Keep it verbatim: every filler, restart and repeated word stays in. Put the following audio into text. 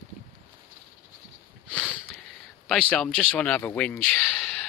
Basically, I'm just want to have a whinge.